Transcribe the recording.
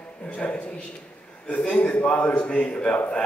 interpretation. The thing that bothers me about that.